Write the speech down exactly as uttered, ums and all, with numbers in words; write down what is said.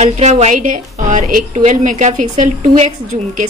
Ultra wide है और एक twelve megapixel two x zoom के।